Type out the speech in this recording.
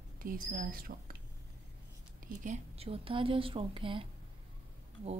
तीसरा स्ट्रोक, ठीक है। चौथा जो स्ट्रोक है वो।